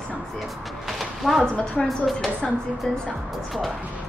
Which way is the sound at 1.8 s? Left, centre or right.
Centre.